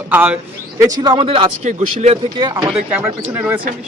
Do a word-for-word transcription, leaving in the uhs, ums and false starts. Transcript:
আর এ ছিল আমাদের আজকে গোশালিয়া থেকে। আমাদের ক্যামেরার পিছনে রয়েছেন।